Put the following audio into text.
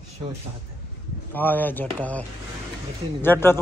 آ یا جٹا ہے۔ جٹا۔